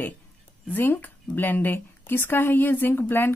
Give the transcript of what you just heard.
Zinc blende किसका है ये जिंक ब्लेंड?